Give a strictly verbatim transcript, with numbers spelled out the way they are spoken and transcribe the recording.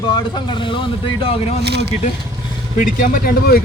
ഒരുപാട് സംഘടനകൾ വന്നിട്ട് ഈ ഡോഗിനെ വന്ന് നോക്കിയിട്ട് പിടിക്കാൻ പറ്റാണ്ട് പോയി.